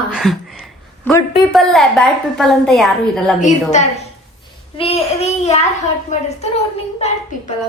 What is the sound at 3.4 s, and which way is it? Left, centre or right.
Child singing, left.